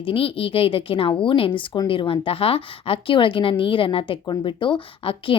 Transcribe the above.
ಈಗ ಇದಕ್ಕೆ ನಾವು ನೆನೆಸ್ಕೊಂಡಿರುವಂತಹ ಅಕ್ಕಿ ಒಳಗಿನ ನೀರನ್ನು ತೆಕ್ಕೊಂಡ್ಬಿಟ್ಟು ಅಕ್ಕಿ.